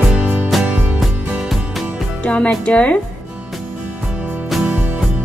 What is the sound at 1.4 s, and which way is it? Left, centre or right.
Music, centre.